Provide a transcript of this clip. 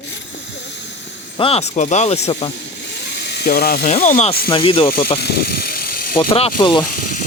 А, складалися так. Таке враження. Ну, у нас на відео то так потрапило.